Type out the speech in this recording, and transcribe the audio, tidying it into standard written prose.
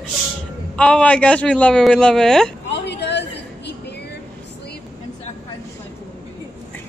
Oh my gosh, we love it, we love it. All he does is eat beer, sleep, and sacrifice his life to Loki.